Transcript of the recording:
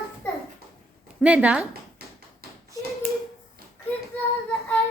Neden? Çünkü kızlar da.